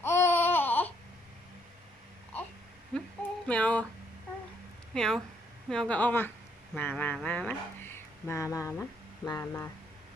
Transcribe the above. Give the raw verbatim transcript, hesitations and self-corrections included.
ไม่เอา ไม่เอา ไม่เอาก็ออกมา มามามามา มามามามามา